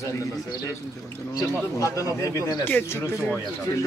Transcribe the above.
Çıktım kadını buldum. Ne bir tane sürünsün o yakalım.